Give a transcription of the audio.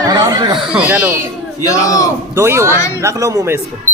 आराम से खाओ। चलो दो ही हो गए, रख लो मुंह में इसको।